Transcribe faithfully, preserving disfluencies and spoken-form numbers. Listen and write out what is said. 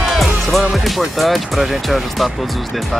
Semana muito importante para a gente ajustar todos os detalhes.